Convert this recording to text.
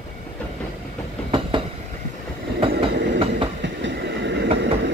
(no speech)